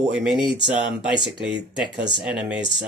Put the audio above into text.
Him. He needs basically Decker's enemies.